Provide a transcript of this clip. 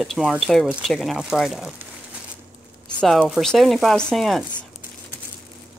Tomorrow too with chicken Alfredo. So for 75 cents,